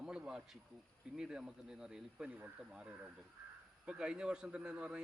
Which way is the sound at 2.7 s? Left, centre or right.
Centre.